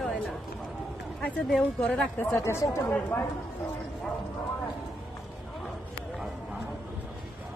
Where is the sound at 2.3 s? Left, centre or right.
Left.